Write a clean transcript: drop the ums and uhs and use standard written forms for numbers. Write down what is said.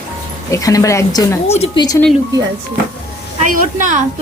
এখানে আবার একজন আছে, ও যে পেছনে লুকিয়ে আছে। আই ওঠ না।